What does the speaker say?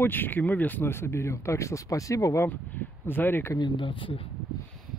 Почечки мы весной соберем. Так что спасибо вам за рекомендацию.